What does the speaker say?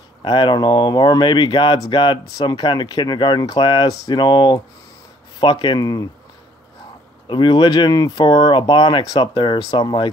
I don't know. Or maybe God's got some kind of kindergarten class, you know, fucking religion for Ebonics up there or something like